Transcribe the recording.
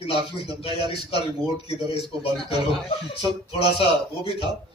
नाक में दम था यार, इसका रिमोट किधर है, इसको बंद करो। सो थोड़ा सा वो भी था।